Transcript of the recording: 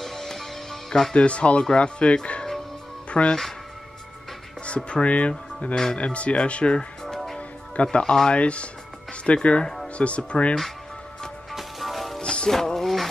Got this holographic print, Supreme, and then MC Escher. Got the eyes sticker, says Supreme. So.